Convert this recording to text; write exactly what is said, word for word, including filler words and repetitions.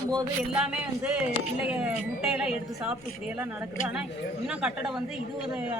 போது எல்லாமே வந்து பிள்ளைங்க முட்டையெல்லாம் எடுத்து சாப்பிட்டு இப்படியெல்லாம் நடக்குது. ஆனால் இன்னும் கட்டடம் வந்து இது ஒரு.